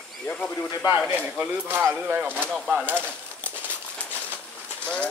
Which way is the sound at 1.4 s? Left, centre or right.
Right.